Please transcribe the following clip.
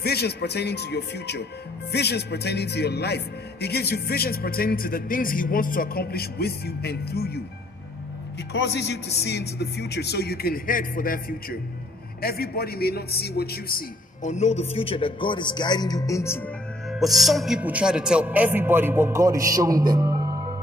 Visions pertaining to your future, visions pertaining to your life. He gives you visions pertaining to the things He wants to accomplish with you and through you. He causes you to see into the future so you can head for that future. Everybody may not see what you see or know the future that God is guiding you into. But some people try to tell everybody what God is showing them.